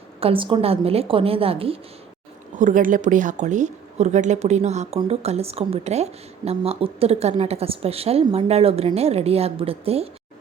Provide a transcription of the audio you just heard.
ಕಲಿಸ್ಕೊಂಡಾದ್ಮೇಲೆ ಕೊನೆಯದಾಗಿ ಹುರ್ಗಡ್ಲೆ ಪುಡಿ ಹಾಕ್ಕೊಳ್ಳಿ. ಹುರ್ಗಡ್ಲೆ ಪುಡಿನೂ ಹಾಕ್ಕೊಂಡು ಕಲಿಸ್ಕೊಂಡ್ಬಿಟ್ರೆ ನಮ್ಮ ಉತ್ತರ ಕರ್ನಾಟಕ ಸ್ಪೆಷಲ್ ಮಂಡಾಳು ಒಗ್ಗರಣೆ ರೆಡಿ ಆಗಿಬಿಡುತ್ತೆ.